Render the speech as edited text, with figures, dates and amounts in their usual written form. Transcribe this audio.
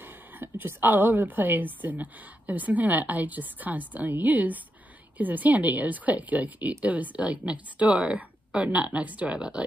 Just all over the place, and it was something that I just constantly used because it was handy, it was quick, like it was like next door, or not next door, but